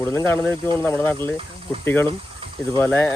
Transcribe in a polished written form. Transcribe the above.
കൂടുതലും കാണുന്നത് എനിക്ക് തോന്നുന്നു നമ്മുടെ നാട്ടിൽ കുട്ടികളും ഇതുപോലെ.